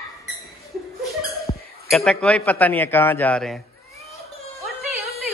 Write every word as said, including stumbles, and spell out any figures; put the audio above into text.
कहता कोई पता नहीं है कहाँ जा रहे हैं।